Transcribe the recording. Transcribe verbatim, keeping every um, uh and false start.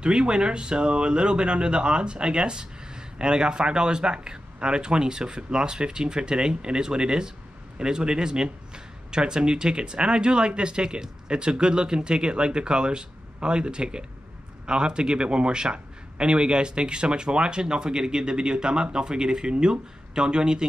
Three winners, so a little bit under the odds, I guess. And I got five dollars back out of twenty, so f- lost fifteen for today. It is what it is. It is what it is, man. Tried some new tickets, and I do like this ticket. It's a good-looking ticket, like the colors. I like the ticket. I'll have to give it one more shot. Anyway, guys, thank you so much for watching. Don't forget to give the video a thumb up. Don't forget, if you're new, don't do anything.